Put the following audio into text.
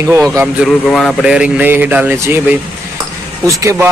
रिंगों का काम जरूर करवाना पड़ेगा, रिंग नए ही डालने चाहिए भाई। उसके बाद।